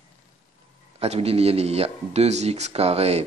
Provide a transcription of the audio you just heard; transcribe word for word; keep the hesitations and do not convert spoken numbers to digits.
غتولي ليا اللي هي deux x carré.